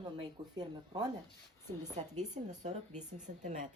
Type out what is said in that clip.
Мийку фірми Кроне 78 на 48 см.